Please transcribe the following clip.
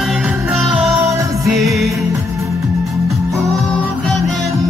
Seht.